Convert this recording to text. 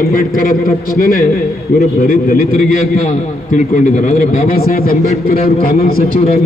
ಅಂಬೇಡ್ಕರ್ ಅಂದ ತಕ್ಷಣನೇ ಇವರು ಬರೀ ದಲಿತರಿಗೆ ಅಂತ ತಿಳ್ಕೊಂಡಿದ್ದಾರೆ. ಆದ್ರೆ ಬಾಬಾ ಸಾಹೇಬ್ ಅಂಬೇಡ್ಕರ್ ಅವರು ಕಾನೂನು ಸಚಿವರಾಗಿ.